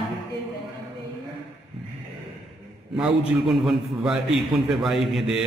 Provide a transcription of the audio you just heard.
Te fè nan peyi a. Mari w di l konn vann, va, e konn fè va e vyen dèyè.